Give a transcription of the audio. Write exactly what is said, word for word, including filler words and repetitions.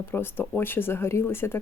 Просто очі загорілися так.